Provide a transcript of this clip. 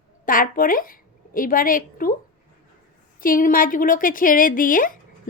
তারপরে এইবারে একটু চিংড়ি মাছগুলোকে ছেড়ে দিয়ে।